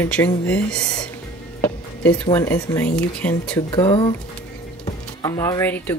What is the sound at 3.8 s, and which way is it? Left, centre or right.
Speech, centre.